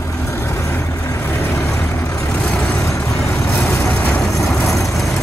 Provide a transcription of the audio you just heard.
(no speech)